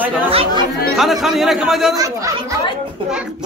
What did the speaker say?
Qani, qani, yana kim aytadi?